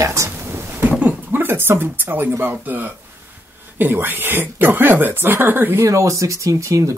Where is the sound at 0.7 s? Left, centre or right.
Right.